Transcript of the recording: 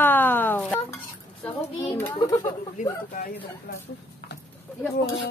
Wow.